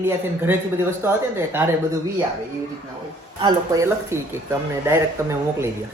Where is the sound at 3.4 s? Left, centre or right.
Centre.